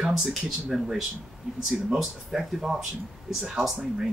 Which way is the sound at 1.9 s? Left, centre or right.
Centre.